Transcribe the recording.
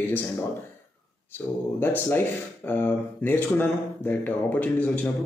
Pages and all. So that's life. నేర్చుకున్నాను that opportunities వచ్చినప్పుడు.